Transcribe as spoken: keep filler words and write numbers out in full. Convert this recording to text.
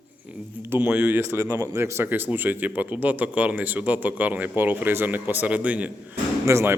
Думаю, если на як всякий случай, типа туди токарний, сюди токарний, пару фрезерних посередині. Не знаю.